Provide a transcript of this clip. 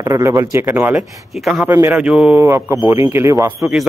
Water level check करने वाले कि कहाँ पे मेरा जो आपका बोरिंग के लिए वास्तु के।